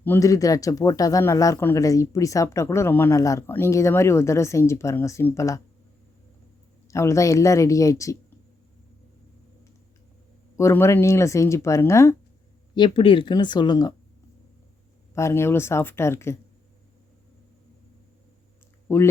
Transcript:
முந்திரி திராட்சை போட்டால் தான் நல்லாயிருக்கும்னு கிடையாது, இப்படி சாப்பிட்டா கூட ரொம்ப நல்லாயிருக்கும். நீங்கள் இதை மாதிரி ஒரு தடவை செஞ்சு பாருங்கள் சிம்பிளாக. அவ்வளோதான், எல்லாம் ரெடி ஆயிடுச்சு. ஒரு முறை நீங்களும் செஞ்சு பாருங்கள், எப்படி இருக்குன்னு சொல்லுங்கள். பாருங்கள் எவ்வளோ சாஃப்டாக இருக்குது. உள்ளே.